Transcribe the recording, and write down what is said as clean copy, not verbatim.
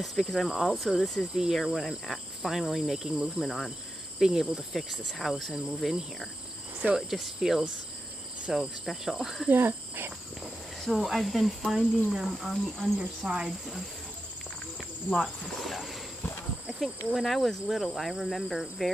Because I'm also, this is the year when I'm finally making movement on being able to fix this house and move in here. So it just feels so special. Yeah. So I've been finding them on the undersides of lots of stuff. I think when I was little, I remember